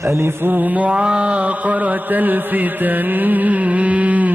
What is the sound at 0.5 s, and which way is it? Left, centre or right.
Mantra, right.